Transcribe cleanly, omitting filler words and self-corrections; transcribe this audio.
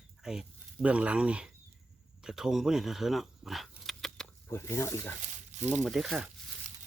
ไอ้เบื้องหลังนี่ จะทงบ่เนี่ยเธอเนาะนะ พูดพี่น้องอีกอ่ะมันบ่หมดเด้อค่ะ